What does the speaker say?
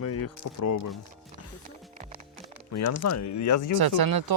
Ми їх попробуємо. Ну я не знаю, я з'їв цю. Це не то.